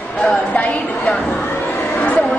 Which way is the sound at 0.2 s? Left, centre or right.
Left.